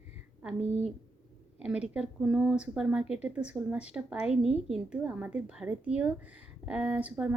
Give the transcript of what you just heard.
আমি আমেরিকার কোনো সুপার মার্কেটে তো শোল মাছটা পাইনি, কিন্তু আমাদের ভারতীয় সুপার।